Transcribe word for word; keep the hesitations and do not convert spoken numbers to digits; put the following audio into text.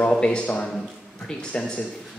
All based on pretty extensive.